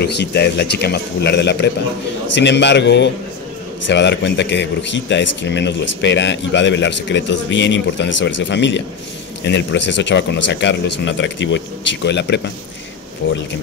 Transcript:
Brujita es la chica más popular de la prepa. Sin embargo, se va a dar cuenta que Brujita es quien menos lo espera y va a develar secretos bien importantes sobre su familia. En el proceso, Chava conoce a Carlos, un atractivo chico de la prepa, por el que